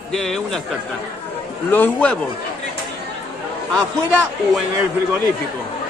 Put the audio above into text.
De unas tartas. Los huevos, afuera o en el frigorífico.